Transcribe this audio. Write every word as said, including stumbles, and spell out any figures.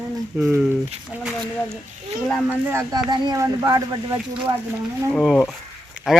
ம். வெள்ளம் தோண்டி வருது. இதெல்லாம் வந்து அக்கா தனியாக வந்து பாடுபட்டு வச்சு உருவாக்கினாங்க. ஓ, அங்கே.